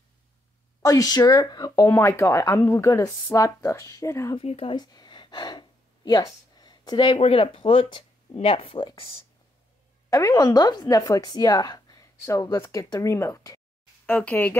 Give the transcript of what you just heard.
Are you sure? Oh my god, I'm gonna slap the shit out of you guys. Yes, today we're gonna put Netflix. Everyone loves Netflix, yeah. So let's get the remote. Okay,